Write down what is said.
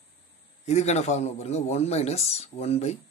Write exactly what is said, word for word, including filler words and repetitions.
இதுக்கான ஃபார்முலா பாருங்கள், one minus one by.